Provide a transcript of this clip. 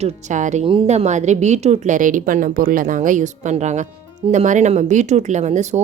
சாறு, இந்த மாதிரி பீட்ரூட்டில் ரெடி பண்ண பொருளை தாங்க யூஸ் பண்ணுறாங்க. இந்த மாதிரி நம்ம பீட்ரூட்டில் வந்து.